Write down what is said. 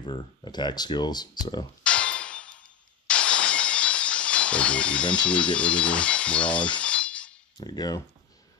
Attack skills, so those will eventually get rid of the Mirage. There you go.